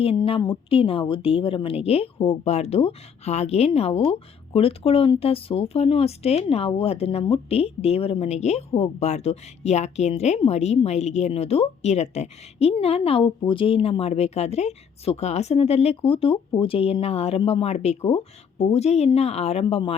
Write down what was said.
ಮುಟ್ಟಿ ನಾವು ದೇವರ ಮನೆಗೆ ಹೋಗಬಾರ್ದು. ಹಾಗೆ ನಾವು ಕುಳಿತುಕೊಳ್ಳುವಂಥ ಸೋಫಾನೂ ಅಷ್ಟೇ, ನಾವು ಅದನ್ನು ಮುಟ್ಟಿ ದೇವರ ಮನೆಗೆ ಹೋಗಬಾರ್ದು. ಯಾಕೆ ಅಂದರೆ ಮಡಿ ಮೈಲಿಗೆ ಅನ್ನೋದು ಇರುತ್ತೆ. ಇನ್ನು ನಾವು ಪೂಜೆಯನ್ನು ಮಾಡಬೇಕಾದ್ರೆ ಸುಖಾಸನದಲ್ಲೇ ಕೂತು ಪೂಜೆಯನ್ನು ಆರಂಭ ಮಾಡಬೇಕು. ಪೂಜೆಯನ್ನು ಆರಂಭ.